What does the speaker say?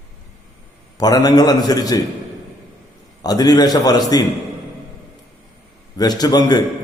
പഠനങ്ങൾ അനുസരിച്ച് അധിനിവേശ ഫലസ്തീൻ, വെസ്റ്റ് ബാങ്ക്,